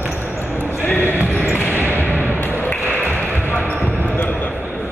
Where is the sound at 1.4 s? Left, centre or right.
Left.